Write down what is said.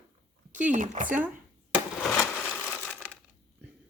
Кільця.